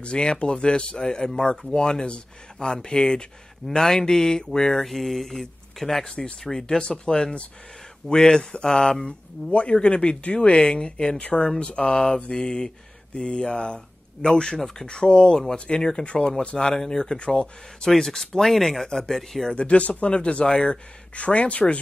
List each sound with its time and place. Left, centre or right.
0.0 s speech: left
4.8 s speech: centre
6.0 s speech: centre
9.5 s speech: left; by 19.5 s centre
19.5 s speech: left